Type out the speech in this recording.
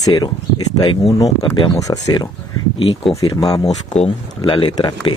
0. Está en 1, cambiamos a 0 y confirmamos con la letra P.